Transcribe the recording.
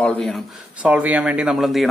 ചെയ്യണം. സോൾവ് ചെയ്യാൻ വേണ്ടി നമ്മൾ എന്ത് ചെയ്യണം?